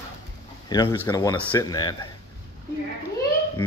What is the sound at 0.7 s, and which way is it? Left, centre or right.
Speech, centre.